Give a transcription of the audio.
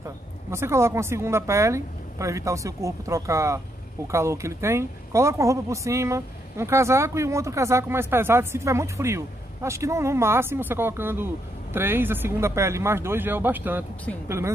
Você coloca uma segunda pele para evitar o seu corpo trocar o calor que ele tem. Coloca uma roupa por cima, um casaco e um outro casaco mais pesado se tiver muito frio. Acho que no máximo, você colocando 3, a segunda pele mais 2 já é o bastante. Sim. Pelo menos.